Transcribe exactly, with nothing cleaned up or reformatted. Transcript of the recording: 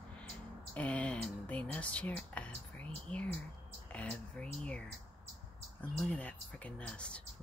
And they nest here every year. Every year. And look at that freaking nest.